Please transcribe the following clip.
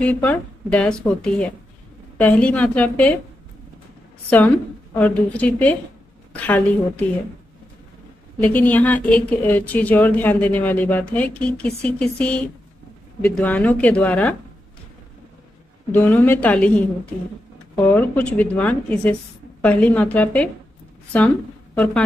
पर डैश होती है। पहली मात्रा पे सम और दूसरी पे खाली होती है। लेकिन यहाँ एक चीज़ और ध्यान देने वाली बात है कि किसी किसी विद्वानों के द्वारा दोनों में ताली ही होती है और कुछ विद्वान इसे पहली मात्रा पे सम और।